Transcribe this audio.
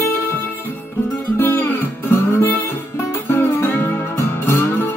(no speech)